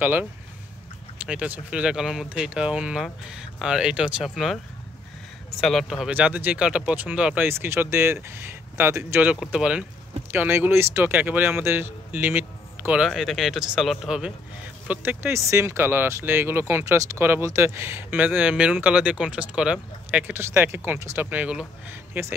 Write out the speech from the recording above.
Colour, এটা হচ্ছে ফিরোজা colour মধ্যে, এটা ওড়না, আর এটা হচ্ছে আপনার সালোয়ারটা হবে। যাদের যে কালারটা পছন্দ আপনারা স্ক্রিনশট দিয়ে তাদের যোগাযোগ করতে পারেন, কারণ এগুলো স্টক একেবারে আমাদের লিমিট করা। এই দেখেন, এটা হচ্ছে সালোয়ারটা হবে, প্রত্যেকটাই সেম কালার। আসলে এগুলো কন্ট্রাস্ট করা বলতে মেরুন কালার দিয়ে কন্ট্রাস্ট করা, এক একটার সাথে এক এক কন্ট্রাস্ট আপনার এগুলো, ঠিক আছে।